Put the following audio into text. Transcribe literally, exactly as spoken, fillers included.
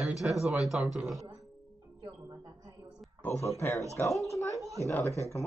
Every time somebody talk to her. 今日もまた帰り遅 Both her parents gone tonight? Hinata can come.